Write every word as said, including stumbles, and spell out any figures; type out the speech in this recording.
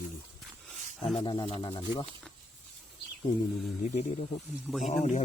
นั่นนั่นนั่นนั่นนั่นที่ปะ นี่นี่นี่นี่เดี๋ยวเดี๋ยวเดี๋ยว บ่เห็น เดี๋ยว